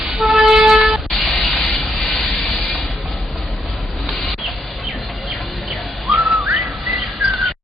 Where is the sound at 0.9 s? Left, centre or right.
Right.